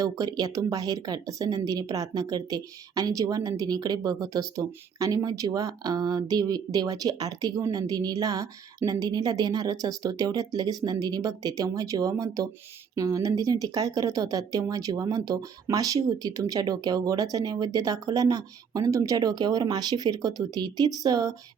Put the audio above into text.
लवकर यातून बाहेर काढ असं नंदिनी प्रार्थना करते आणि जीवा नंदिनीकडे बघत असतो. आणि मग जीवा देवाची आरती घेऊन नंदिनीला देणारच असतो. तेवढ्यात लगेच नंदिनी बघते. तेव्हा जीवा म्हणतो, नंदिनी म्हणते काय करत होता? तेव्हा जीवा म्हणतो, माशी होती तुमच्या डोक्यावर, गोडाचा नैवेद्य दाखवला ना म्हणून तुमच्या डोक्यावर माशी फिरकत होती, तीच.